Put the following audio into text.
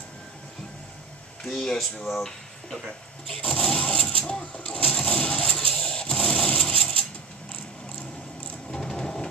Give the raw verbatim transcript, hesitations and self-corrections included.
B, I just reload. Okay.